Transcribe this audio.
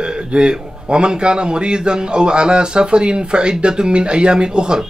যে ওয়ামান কানা মরিজান আও আলা সাফারিন ফাইদ্দাতুম মিন আইয়ামিন উখর।